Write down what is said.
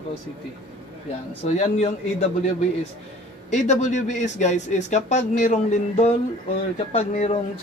City. Yan. So yan yung AWBS. AWBS guys is kapag mayroong lindol or kapag mayroong